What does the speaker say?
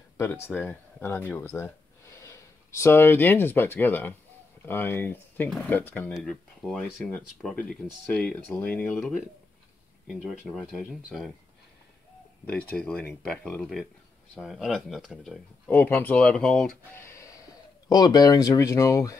But it's there, and I knew it was there. So the engine's back together. I think that's going to need replacing, that sprocket. You can see it's leaning a little bit in direction of rotation, so these teeth are leaning back a little bit. So I don't think that's going to do. Oil pumps all overhauled. All the bearings original.